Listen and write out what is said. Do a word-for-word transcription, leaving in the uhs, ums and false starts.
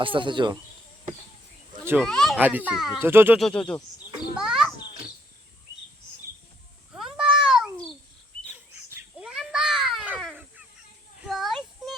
আস্তে আস্তে চো চো, হ্যাঁ দিচ্ছি, চো চো চো চো চো চো।